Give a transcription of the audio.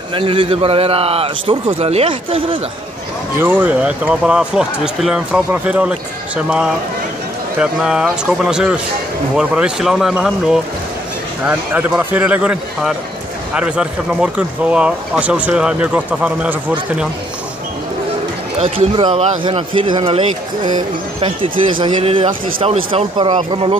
Menn hlutu bara að vera stórkostlega létt eftir þetta. Jú, þetta var bara flott. Við spiluðum frábæran fyrri hálfleik sem að skópinn sigur. Við vorum bara virkilega ánægðir með hann en þetta er bara fyrri leikurinn. Það er erfitt verkefni á morgun þó að sjálfsögðu það er mjög gott að fara með þessa forystu inn í hann. Öll umræða var fyrir þennan leik benti til þess að hér yrði allt í stál í stál bara fram að.